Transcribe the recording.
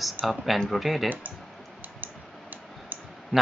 Up and rotate it.